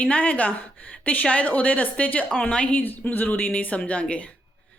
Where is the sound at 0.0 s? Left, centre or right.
Left.